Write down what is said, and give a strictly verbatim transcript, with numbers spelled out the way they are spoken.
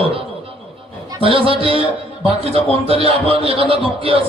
त्याच्यासाठी बाकीचं कोणतरी आपण एखादा दुःखी.